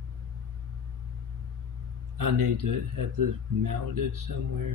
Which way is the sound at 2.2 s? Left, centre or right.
Right.